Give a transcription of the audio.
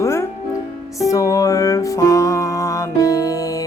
솔, 파, 미,